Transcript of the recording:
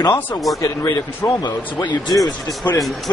Can also work it in radio control mode. So what you do is you just put in